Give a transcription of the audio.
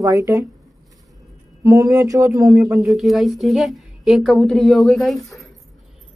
White है, मोमियो चोच मोमियो पंजों की गाइस, ठीक है। एक कबूतरी ये हो गई गाइस।